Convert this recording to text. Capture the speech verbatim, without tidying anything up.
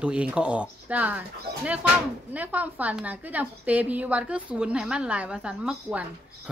ตัวเองก็ออก จ้าในความในความฝันน่ะคือจังเตะผีอยู่วัดคือศูนย์ให้มันหลายว่าซั่นมากวน